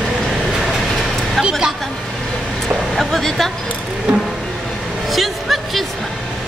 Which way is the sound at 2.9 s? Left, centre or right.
Centre.